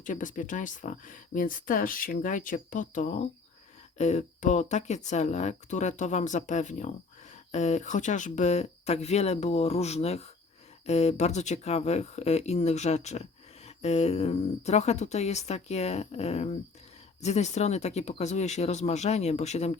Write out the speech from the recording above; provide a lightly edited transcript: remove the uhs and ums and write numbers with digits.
Bezpieczeństwa, więc też sięgajcie po to, po takie cele, które to Wam zapewnią. Chociażby tak wiele było różnych, bardzo ciekawych innych rzeczy. Trochę tutaj jest takie, z jednej strony takie pokazuje się rozmarzenie, bo siedem